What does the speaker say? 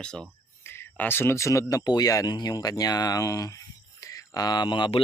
So, sunod-sunod na po yan yung kanyang mga bulaklak.